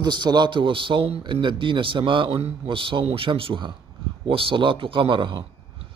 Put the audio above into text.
الصلاة والصوم، إن الدين سماء والصوم شمسها والصلاة قمرها.